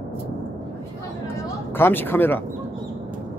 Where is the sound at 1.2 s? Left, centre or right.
Centre.